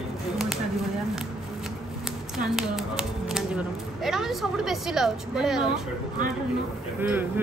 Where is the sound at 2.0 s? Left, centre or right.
Centre.